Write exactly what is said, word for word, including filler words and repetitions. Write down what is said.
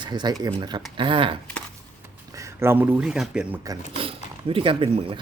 ใช้ไซส์ M นะครับอ่า เรามาดูที่การเปลี่ยนหมึกกัน วิธีการเปลี่ยนหมึกนะครับ